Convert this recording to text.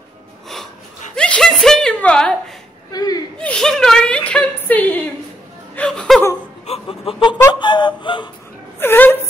You can see him, right? You know you can see him. That's